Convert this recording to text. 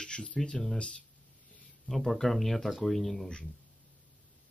Чувствительность, но пока мне такой не нужен.